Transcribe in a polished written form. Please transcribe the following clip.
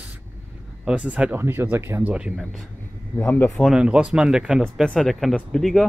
Aber es ist halt auch nicht unser Kernsortiment. Wir haben da vorne einen Rossmann, der kann das besser, der kann das billiger.